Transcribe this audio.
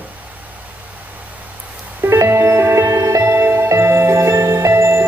(no speech)